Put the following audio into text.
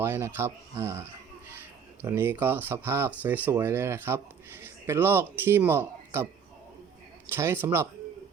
นะครับ ตัวนี้ก็สภาพสวยๆเลยนะครับ เป็นรอกที่เหมาะกับ ใช้สำหรับ